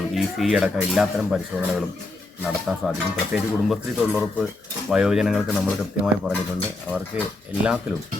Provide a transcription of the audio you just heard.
ECG അടക്കം എല്ലാത്തരം പരിശോധനകളും നടത്താൻ സാധിക്കും. പ്രത്യേകിച്ച് കുടുംബശ്രീ തൊഴിലുറപ്പ് വയോജനങ്ങൾക്ക് നമ്മൾ കൃത്യമായി പറഞ്ഞിട്ടുണ്ട്, അവർക്ക് എല്ലാത്തിലും.